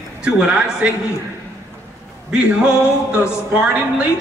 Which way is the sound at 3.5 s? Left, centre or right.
Centre.